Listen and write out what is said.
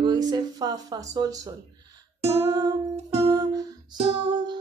Luego dice fa, fa, sol, sol. Fa, fa, sol.